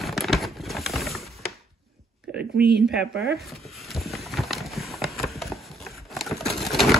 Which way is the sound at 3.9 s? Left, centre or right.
Centre.